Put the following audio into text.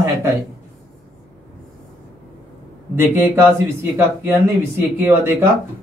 60යි. දෙකේ කාසි 21ක් කියන්නේ 21 ඒවා දෙකක්.